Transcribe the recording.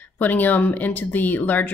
Putting them into the larger